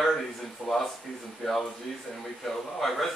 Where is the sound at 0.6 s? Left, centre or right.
Centre.